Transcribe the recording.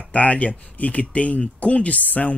Batalha e que tem condição.